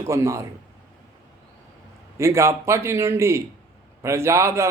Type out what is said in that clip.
కొన్నారు. ఇంకా అప్పటి నుండి ప్రజాదరణ.